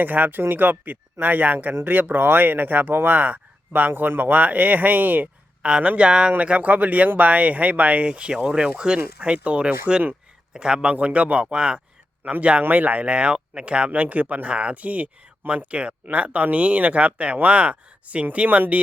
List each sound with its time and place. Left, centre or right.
0.0 s speech: right
3.1 s speech: right
3.7 s speech: right
5.6 s speech: right
6.4 s speech: right
10.5 s speech: right
10.9 s speech: right
11.5 s speech: right
12.2 s speech: right